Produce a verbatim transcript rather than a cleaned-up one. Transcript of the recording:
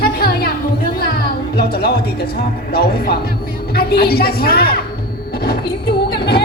ถ้าเธออยากรู้เรื่องราว เราจะเล่าอดีตชาติของเราให้ฟัง อดีตชาติ อีดูกันแน่